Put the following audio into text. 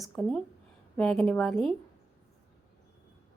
వేసుకొని వేగనివ్వాలి.